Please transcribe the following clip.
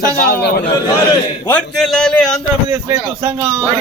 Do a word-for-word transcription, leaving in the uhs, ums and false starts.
వర్ధిల్లాలి ఆంధ్రప్రదేశ్ రైతు సంఘం.